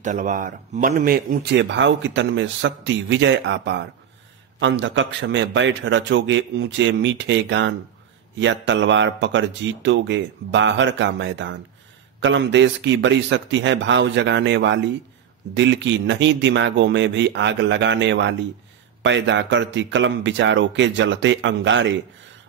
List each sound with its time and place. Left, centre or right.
0.0 s speech: right